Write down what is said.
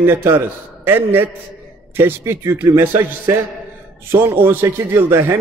Minnettarız. En net tespit yüklü mesaj ise son 18 yılda hem